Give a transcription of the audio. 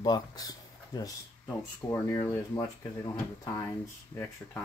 Bucks just don't score nearly as much because they don't have the tines, the extra tines.